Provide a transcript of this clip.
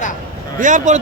বিয়ার পর।